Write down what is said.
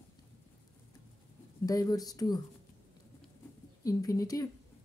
Diverge to infinity.